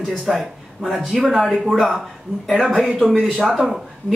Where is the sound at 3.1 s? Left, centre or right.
Centre.